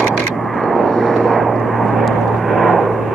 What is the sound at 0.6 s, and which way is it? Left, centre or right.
Vehicle, centre.